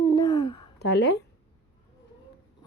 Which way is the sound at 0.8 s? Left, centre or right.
Left.